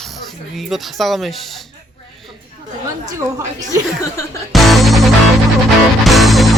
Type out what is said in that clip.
이거 다 싸가면 씨. 그만 찍어 확실히.